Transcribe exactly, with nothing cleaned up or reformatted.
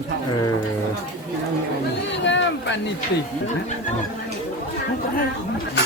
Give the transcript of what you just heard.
เออ งามปานนี้ติ